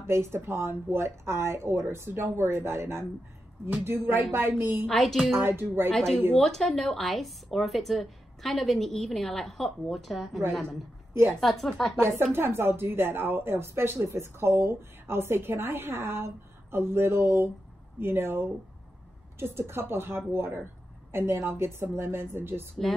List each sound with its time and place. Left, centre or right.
0.0 s a woman's voice: right
4.8 s a woman's voice: centre
5.3 s a woman's voice: right
5.9 s a woman's voice: centre
12.0 s a woman's voice: right